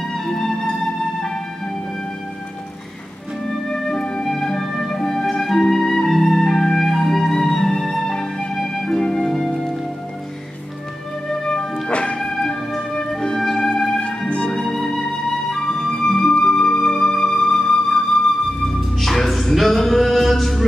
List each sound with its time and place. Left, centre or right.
0.1 s music: centre
3.4 s music: centre
5.2 s flute: centre
8.7 s music: centre
11.4 s music: centre
11.9 s music: left
12.2 s music: centre
14.7 s flute: centre
18.9 s music: centre